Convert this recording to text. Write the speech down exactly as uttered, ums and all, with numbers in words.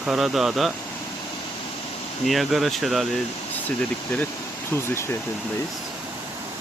Karadağ'da Niagara Şelalesi dedikleri Tuzla şehrindeyiz.